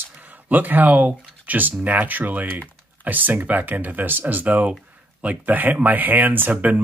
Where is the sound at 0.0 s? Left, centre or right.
Right.